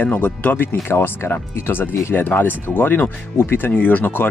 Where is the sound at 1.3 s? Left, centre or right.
Left.